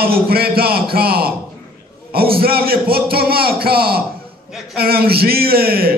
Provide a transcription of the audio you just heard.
Predaka, a u zdravlje potomaka, neka nam žive.